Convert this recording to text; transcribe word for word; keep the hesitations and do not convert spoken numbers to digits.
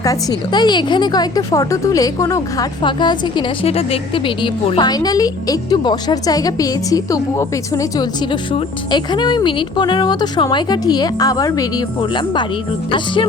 ছিল, তাই এখানে কয়েকটা ফটো তুলে কোনো ঘাট ফাঁকা আছে কিনা সেটা দেখতে বেরিয়ে পড়লাম। ফাইনালি একটু বসার জায়গা পেয়েছি, তবুও পেছনে চলছিল শুট। এখানে ওই মিনিট পনেরো মতো সময় কাটিয়ে আবার বেরিয়ে পড়লাম বাড়ির উদ্দেশ্যে। আজকের।